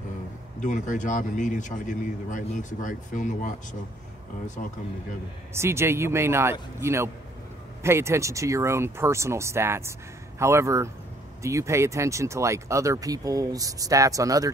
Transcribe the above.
Doing a great job in meetings, trying to get me the right looks, the right film to watch. So it's all coming together. CJ, you may not, pay attention to your own personal stats. However, do you pay attention to like other people's stats on other